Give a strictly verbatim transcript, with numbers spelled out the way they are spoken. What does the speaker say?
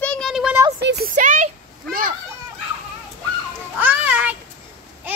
Anyone else needs to say? No. All right.